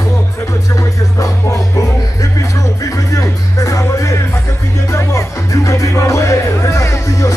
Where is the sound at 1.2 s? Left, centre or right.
Left.